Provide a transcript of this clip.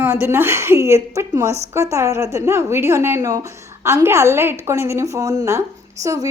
ಅದನ್ನು ಎತ್ಬಿಟ್ಟು ಮಸ್ಕೋತಾ ಇರೋದನ್ನು ವೀಡಿಯೋನೇನು ಹಂಗೆ ಅಲ್ಲೇ ಇಟ್ಕೊಂಡಿದ್ದೀನಿ ಫೋನ್ನ. ಸೊ.